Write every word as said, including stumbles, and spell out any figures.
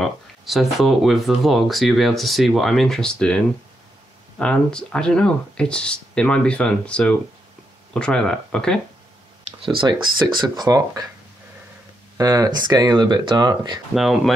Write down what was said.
So I thought with the vlogs you'll be able to see what I'm interested in, and I don't know, it's just, it might be fun, so we'll try that, okay? So it's like six o'clock, uh, it's getting a little bit dark. Now my